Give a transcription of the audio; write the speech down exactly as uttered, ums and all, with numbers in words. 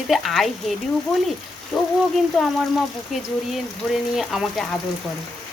I hate you বলি, তবুও কিন্তু আমার মা বুকে জড়িয়ে ধরে নিয়ে আমাকে আদর করে।